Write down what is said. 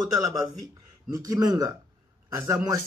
Botala bavie Niki Menga aza mwasi.